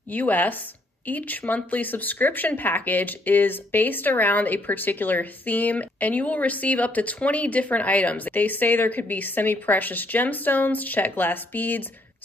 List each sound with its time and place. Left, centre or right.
0.1 s speech: left